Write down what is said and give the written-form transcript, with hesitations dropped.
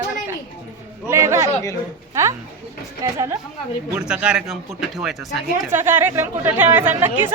लय भारी. हा, काय झालं? पुढचा कार्यक्रम कुठं ठेवायचा सांगितलं. पुढचा कार्यक्रम कुठं ठेवायचा नक्की.